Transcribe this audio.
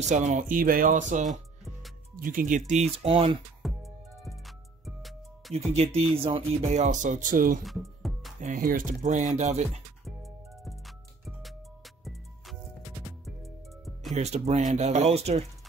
Sell them on eBay also. You can get these on eBay also too. And here's the brand of it. Here's the brand of it. Holster.